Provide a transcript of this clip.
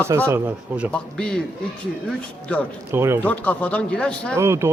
Sen sana hocam. Bak 1, 2, 3, 4. Doğru hocam. 4 kafadan girerse O doğru.